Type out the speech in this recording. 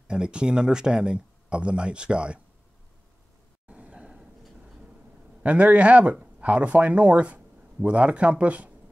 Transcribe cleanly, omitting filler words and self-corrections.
and a keen understanding of the night sky. And there you have it, how to find north without a compass.